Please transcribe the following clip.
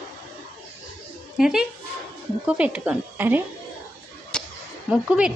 అరే ముక్కు పెట్టుకోండి. అరే ముక్కు పెట్టు.